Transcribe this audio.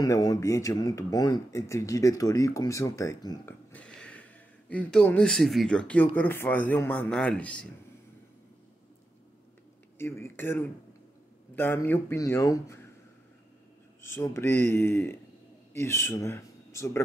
Né? O ambiente é muito bom entre diretoria e comissão técnica. Então, nesse vídeo aqui eu quero fazer uma análise e quero dar a minha opinião sobre isso, né? Sobre a